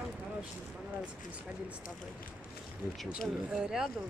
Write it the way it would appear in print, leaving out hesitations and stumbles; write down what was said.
Хороший, мне понравилось, как мы сходили с тобой. Ну, чё, Причем рядом.